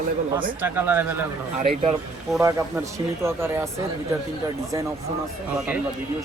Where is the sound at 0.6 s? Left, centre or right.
Centre.